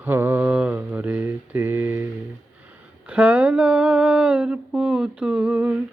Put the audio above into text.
ঘরেতে। খেলার পুতুল।